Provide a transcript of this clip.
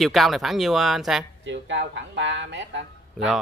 Chiều cao này khoảng nhiêu anh Sang? Chiều cao khoảng 3 mét anh. Rồi.